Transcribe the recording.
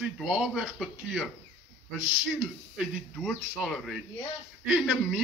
Die dwaalweg bekeer, 'n siel uit die dood sal red. En 'n